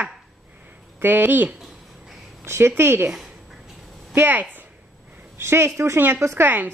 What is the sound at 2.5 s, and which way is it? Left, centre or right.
Speech, right.